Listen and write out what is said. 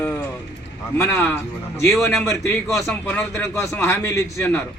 మన GO number 3 కోసం పునరుద్ధరణ కోసం హామీలు ఇచ్చి ఉన్నారు.